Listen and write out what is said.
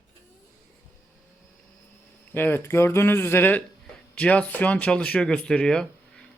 Evet, gördüğünüz üzere cihaz şu an çalışıyor gösteriyor.